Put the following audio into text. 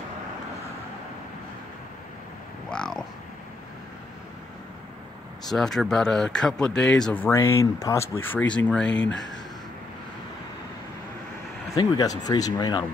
Wow. So after about a couple of days of rain, possibly freezing rain, I think we got some freezing rain on